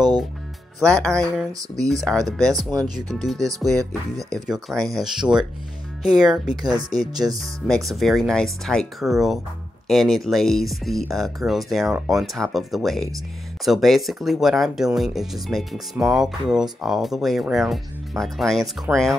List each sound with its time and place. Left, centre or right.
1.0 s speech: centre
3.3 s speech: centre
4.5 s speech: centre
6.5 s speech: centre
7.6 s speech: centre